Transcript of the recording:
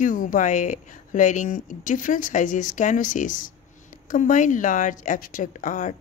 By layering different sizes canvases, combined large abstract art.